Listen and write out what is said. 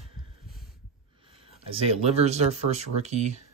Isaiah Livers is our first rookie.